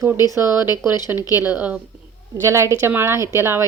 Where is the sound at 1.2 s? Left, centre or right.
Left.